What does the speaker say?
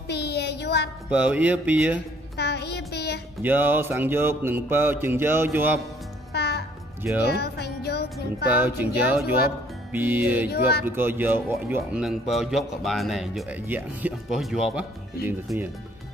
ពីយប់ ពើអៀពី បើអ៊ីពី យកសង្យោគនិងពើជើងយកយប់ បើ យក សង្យោគ និងពើជើងយកយប់ពីយប់ឬក៏យកអកយកនិងពើយប់ក៏បានដែរយកអយៈពើយប់រៀងទៅគ្នា។